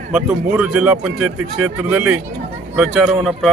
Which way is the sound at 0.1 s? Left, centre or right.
Centre.